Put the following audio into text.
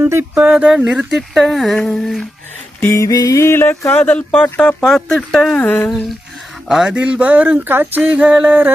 சந்திப்பதை நிறுத்திட்டேன். டிவியில காதல் பாட்டா பார்த்துட்டேன். அதில் வரும் காட்சிகளை.